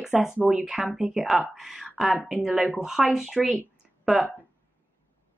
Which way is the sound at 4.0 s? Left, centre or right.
Centre.